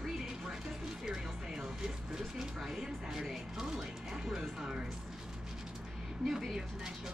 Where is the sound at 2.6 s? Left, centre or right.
Centre.